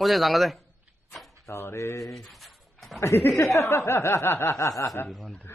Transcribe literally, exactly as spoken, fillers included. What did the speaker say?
我先上个噻。到的。